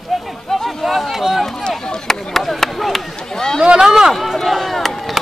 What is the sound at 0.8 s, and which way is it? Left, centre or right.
Speech, centre.